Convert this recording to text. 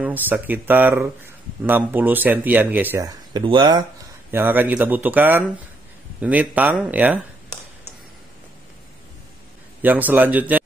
Sekitar 60 sentian guys ya. Kedua yang akan kita butuhkan ini tang ya. Yang selanjutnya.